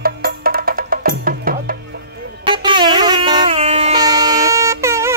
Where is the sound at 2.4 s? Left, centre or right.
Centre.